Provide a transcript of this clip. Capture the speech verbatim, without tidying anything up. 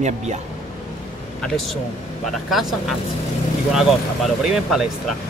Mia B A. Adesso vado a casa, anzi, dico una cosa, vado prima in palestra.